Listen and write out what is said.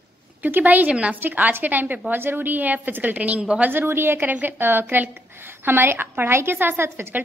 क्योंकि भाई जिम्नास्टिक आज के टाइम पे बहुत ज़रूरी है, फिजिकल ट्रेनिंग बहुत ज़रूरी है, हमारे पढ़ाई के साथ साथ फिजिकल।